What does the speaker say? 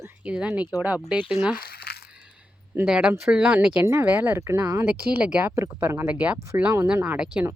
இதுதான் இன்றைக்கியோட அப்டேட்டுங்க. இந்த இடம் ஃபுல்லாக இன்றைக்கி என்ன வேலை இருக்குன்னா, அந்த கீழே கேப் இருக்குது பாருங்கள், அந்த கேப் ஃபுல்லாக வந்து நான் அடைக்கணும்.